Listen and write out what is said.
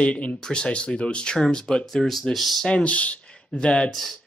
It in precisely those terms, but there's this sense that